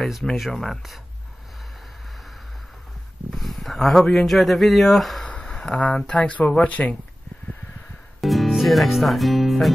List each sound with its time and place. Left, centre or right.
0.4 s speech: centre
3.3 s speech: centre
5.2 s speech: centre
8.2 s speech: centre